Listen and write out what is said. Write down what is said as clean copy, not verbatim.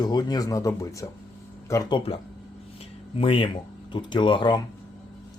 Сьогодні знадобиться картопля. Миємо тут кілограм.